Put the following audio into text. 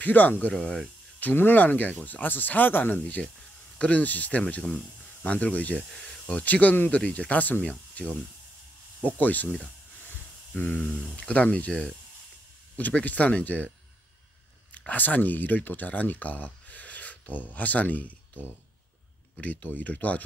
필요한 거를 주문을 하는 게 아니고 와서 사가는 이제 그런 시스템을 지금 만들고 이제 직원들이 이제 5명 지금 뽑고 있습니다. 그 다음에 이제 우즈베키스탄에 이제 하산이 일을 또 잘하니까 또 하산이 또 우리 또 일을 도와주.